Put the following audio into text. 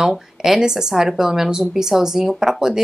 É necessário pelo menos um pincelzinho para poder